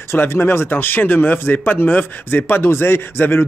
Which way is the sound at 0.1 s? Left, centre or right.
Left.